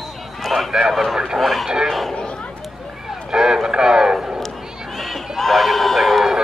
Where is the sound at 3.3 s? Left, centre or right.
Centre.